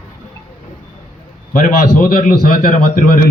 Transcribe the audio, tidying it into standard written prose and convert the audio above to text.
మరి మా సోదరులు సహచర మంత్రివర్యులు.